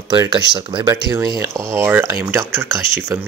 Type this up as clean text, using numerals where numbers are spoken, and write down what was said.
पर काशिफ साहब के भाई बैठे हुए हैं और I am doctor Kashif.